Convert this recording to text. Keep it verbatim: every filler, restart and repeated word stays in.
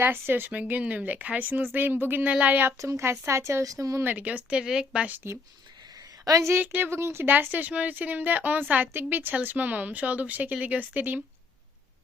Ders çalışma günlüğümle karşınızdayım. Bugün neler yaptım, kaç saat çalıştım, bunları göstererek başlayayım. Öncelikle bugünkü ders çalışma rutinimde on saatlik bir çalışmam olmuş oldu. Bu şekilde göstereyim.